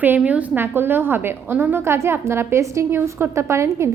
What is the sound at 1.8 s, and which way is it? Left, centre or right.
A woman's voice, right.